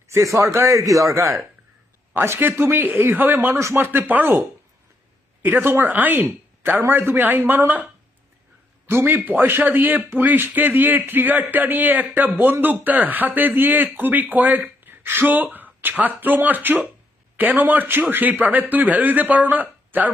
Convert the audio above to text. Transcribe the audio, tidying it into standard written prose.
সে সরকারের কি দরকার? আজকে তুমি এইভাবে মানুষ মারতে পারো, এটা তোমার আইন, তার মানে তুমি আইন মানো না। তুমি পয়সা দিয়ে পুলিশকে দিয়ে ট্রিগারটা নিয়ে একটা বন্দুক তার হাতে দিয়ে তুমি কয়েকশো ছাত্র মারছো। কেন মারছো? সেই প্রাণের তুমি ভ্যালু দিতে পারো না। তার